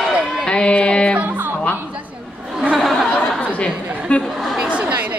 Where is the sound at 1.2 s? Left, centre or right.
Right.